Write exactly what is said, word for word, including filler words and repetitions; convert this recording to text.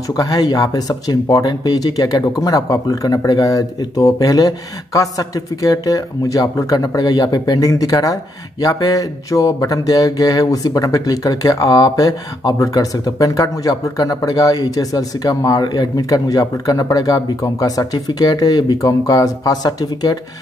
चुका है। यहाँ पे सबसे इंपॉर्टेंट पेज है, क्या क्या डॉक्यूमेंट आपको अपलोड करना पड़ेगा। तो पहले कास्ट सर्टिफिकेट मुझे अपलोड करना पड़ेगा। यहाँ पे पेंडिंग दिखा रहा है, यहाँ पे जो बटन दिया गया है उसी बटन पे क्लिक करके आप अपलोड कर सकते हो। पैन कार्ड मुझे अपलोड करना पड़ेगा, H S L C का एडमिट कार्ड मुझे अपलोड करना पड़ेगा, बी कॉम का सर्टिफिकेट, बी कॉम का फर्स्ट सर्टिफिकेट।